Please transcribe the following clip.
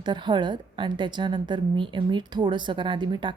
हळद आणि त्याच्यानंतर मीठ थोडंसं, कारण आधी मी टाक.